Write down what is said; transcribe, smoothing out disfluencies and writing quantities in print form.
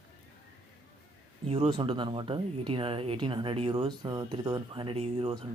Euros ఉంటుంది అనమాట. 1800 euros, 3500 euros.